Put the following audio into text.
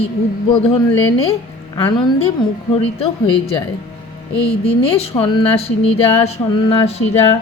উদ্বোধন লেনে আনন্দে মুখরিত হয়ে যায়। এই দিনে সন্ন্যাসিনীরা, সন্ন্যাসীরা।